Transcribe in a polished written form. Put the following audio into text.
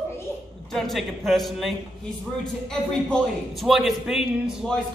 Don't take it personally. He's rude to everybody. It's why he gets beaten. It's why he's